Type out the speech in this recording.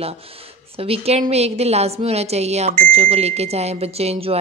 तो वीकेंड में एक दिन लाजमी होना चाहिए, आप बच्चों को लेके जाएं, बच्चे एंजॉय।